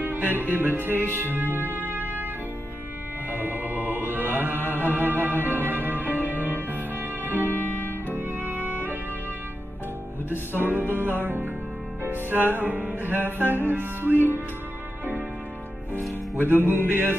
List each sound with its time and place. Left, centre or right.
0.0 s music: right
3.3 s music: right
6.1 s music: left
6.7 s music: right
7.4 s music: left
8.1 s music: right
10.3 s music: right
16.3 s music: right
16.6 s mantra: left